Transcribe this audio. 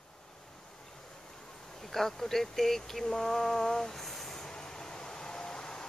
日が暮れていきます。